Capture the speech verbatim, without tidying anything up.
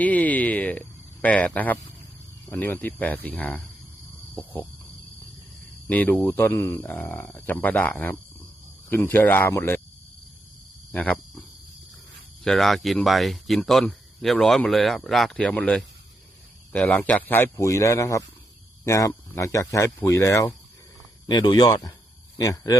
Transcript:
ที่ แปดนะครับ วันนี้วันที่แปดสิงหา หกหก นี่ดูต้น จำปาดะนะครับ ขึ้นเชื้อราหมดเลย นะครับ เชื้อรากินใบกินต้นเรียบร้อยหมดเลยครับ รากเทียมหมดเลย แต่หลังจากใช้ปุ๋ยแล้วนะครับ เนี่ยครับ หลังจากใช้ปุ๋ยแล้ว เนี่ยดูยอด เนี่ยเริ่ม